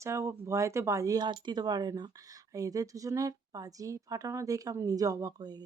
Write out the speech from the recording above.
ভয়েতে বাজি হাত দিতে পারে না, আর এদের দুজনের বাজি ফাটানো দেখে আমি নিজে অবাক হয়ে গেছি।